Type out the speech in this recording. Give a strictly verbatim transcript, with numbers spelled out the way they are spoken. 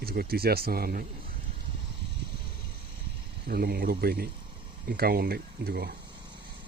ఇదిగో తీసేస్తున్నాను. రెండు మూడు పోయినాయి, ఇంకా ఉన్నాయి. ఇదిగో.